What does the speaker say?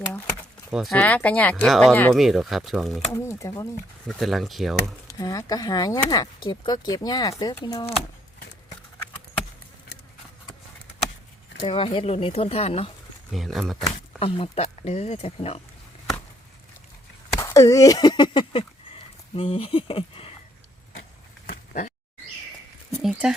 เดี๋ยว เพราะว่า หากะยากเก็บ หาอ่อน กะยาก บ่มีดอกครับช่วงนี้ บ่มีจ้ะบ่มี มีแต่หลังเขียว หาก็หายาก เก็บก็เก็บยากเด้อพี่น้อง แต่ว่าเห็ดรุ่นนี้ทนทานเนาะ แม่นอมตะ อมตะเด้อจ้ะพี่น้อง เอ้ย นี่ ไปอีกจ้ะ